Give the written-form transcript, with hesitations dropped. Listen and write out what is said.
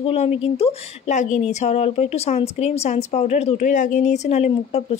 আমি কিন্তু লাগিয়ে নিয়েছি। আর অল্প একটু সানস্ক্রিন, সানস পাউডার দুটোই লাগিয়ে নিয়েছি, নাহলে মুখটা।